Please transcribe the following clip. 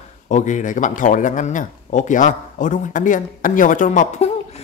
Ok, đấy các bạn thỏ này đang ăn nhá. Ok à. Đúng rồi, ăn đi, ăn nhiều vào cho nó mập.